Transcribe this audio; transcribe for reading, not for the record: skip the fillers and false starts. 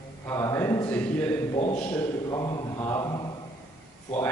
Paramente hier in Bornstedt bekommen haben, vor